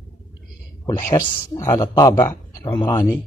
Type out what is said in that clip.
والحرص على الطابع العمراني.